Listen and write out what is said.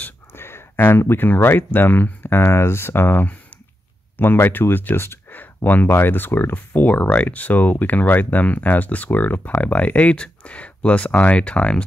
And we can write them as 1 by 2 is just 1 by the square root of 4, right? So we can write them as the square root of pi by 8 plus I times